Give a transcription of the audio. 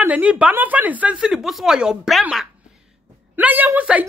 N'ani ba na ɔfa ne nsa nsi ne bo sɛ ɔyɛ ɔbɛrima na yɛhu sɛ.